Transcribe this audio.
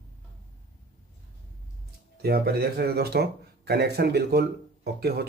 तो यहाँ पर देख सकते हैं दोस्तों, कनेक्शन बिल्कुल ओके हो।